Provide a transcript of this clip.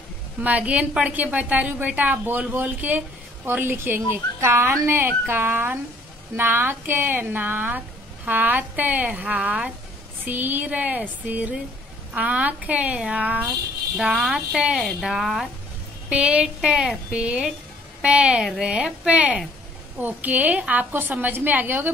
मैं अगेन पढ़ के बता रही हूँ बेटा, आप बोल बोल के और लिखेंगे। कान है कान, नाक है नाक, हाथ है हाथ, सिर है सिर, आँख है आँख, दांत है दांत, पेट है पेट, पैर है पैर। ओके, आपको समझ में आ गया होगा।